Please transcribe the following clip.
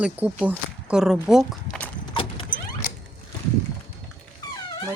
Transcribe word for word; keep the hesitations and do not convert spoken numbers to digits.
Купу коробок.